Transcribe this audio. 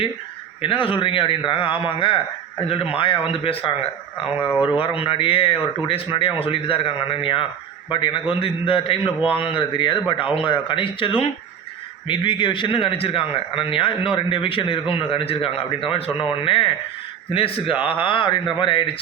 என்னங்க சொல்கிறீங்க அப்படின்றாங்க. ஆமாங்க அப்படின்னு சொல்லிட்டு மாயா வந்து பேசுகிறாங்க. அவங்க ஒரு வாரம் முன்னாடியே, ஒரு 2 டேஸ் முன்னாடியே அவங்க சொல்லிட்டு தான் இருக்காங்க அனன்யா. பட் எனக்கு வந்து இந்த டைமில் போவாங்கங்கிறது தெரியாது. பட் அவங்க கணிச்சதும் மிட் வீக் எவிக்ஷன்னு கணிச்சிருக்காங்க அனன்யா. இன்னும் 2 எவிக்ஷன் இருக்கும்னு கணிச்சிருக்காங்க அப்படின்ற மாதிரி சொன்ன உடனே தினேஷுக்கு ஆஹா அப்படின்ற மாதிரி ஆயிடுச்சு.